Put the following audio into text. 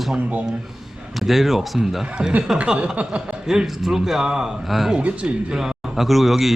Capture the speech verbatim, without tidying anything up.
성공. 내일은 없습니다. 내일 들어올 거야. 아, 들어오겠지 이제. 아 그리고 여기.